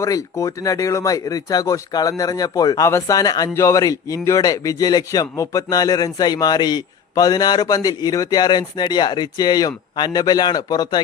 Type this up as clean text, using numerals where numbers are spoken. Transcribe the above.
ഓവറിൽ കൂറ്റനടികളുമായി റിച്ച ഘോഷ് കളം നിറഞ്ഞപ്പോൾ അവസാന 5 ഓവറിൽ ഇന്ത്യയുടെ വിജയലക്ഷ്യം 34 റൺസായി മാറി. 16 പന്തിൽ 26 റൺസ് നേടിയ റിച്ചയെയും അന്നബലാണ് പുറത്താക്കിയത്.